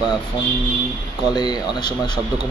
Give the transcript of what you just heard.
বা ফোন কলে অনেক সময় শব্দ কমে।